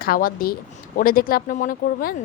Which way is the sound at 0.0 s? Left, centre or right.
Left.